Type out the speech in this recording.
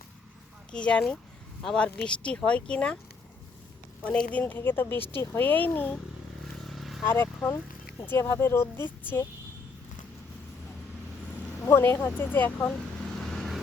কি জানি আবার বৃষ্টি হয় কি না। অনেক দিন থেকে তো বৃষ্টি হয়েই নি, আর এখন যেভাবে রোদ দিচ্ছে মনে হচ্ছে যে এখন।